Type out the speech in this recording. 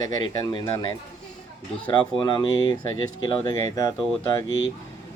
काही रिटर्न मिळणार नाहीत. दुसरा फोन आम्ही सजेस्ट केला होता घ्यायचा, तो होता की.